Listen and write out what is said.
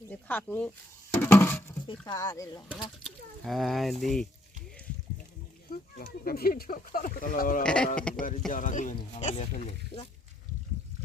যে খাটনি বেকার এলো না। হ্যাঁ দি। চলো, ওরা বাড়ি যাওয়া দিবে না, আমার লিয়ে চলে।